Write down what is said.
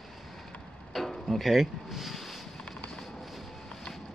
Okay.